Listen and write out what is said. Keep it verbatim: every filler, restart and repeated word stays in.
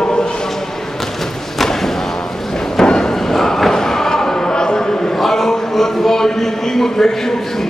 Hallo, Sportfreunde, niemand wegschubsen.